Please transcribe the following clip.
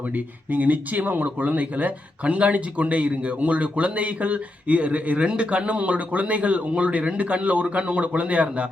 வேண்டி நீங்க நிச்சயமா உங்களோட குழந்தைகளை கண்காணிச்சு கொண்டே இருங்க. உங்களுடைய குழந்தைகள் ரெண்டு கண்ணும் உங்களுடைய குழந்தைகள், உங்களுடைய ரெண்டு கண்ணில் ஒரு கண் உங்களோட குழந்தையா இருந்தா